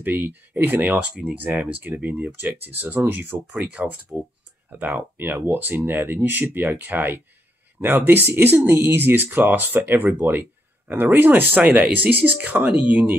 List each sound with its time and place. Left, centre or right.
0.0 s speech: right
0.7 s speech: right